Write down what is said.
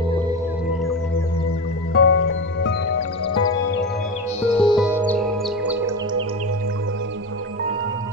(no speech)